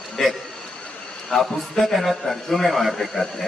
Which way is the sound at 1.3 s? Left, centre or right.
Left.